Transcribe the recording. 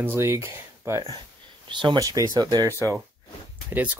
League, but just so much space out there. So I did.